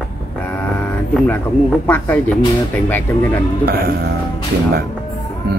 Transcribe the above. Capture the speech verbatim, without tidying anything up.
À, chung là cũng rút mắt cái chuyện tiền bạc trong gia đình chút đỉnh. À, tiền bạc. Ừ.